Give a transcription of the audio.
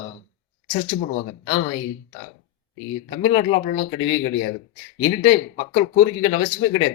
சர்ச்சை பண்ணுவாங்க. ஆனால் தமிழ்நாட்டில் அப்படிலாம் கிடையவே கிடையாது. எனி டைம் மக்கள் கோரிக்கைகள் அவசியமே கிடையாது.